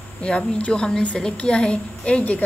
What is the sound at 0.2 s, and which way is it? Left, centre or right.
A woman's voice, left.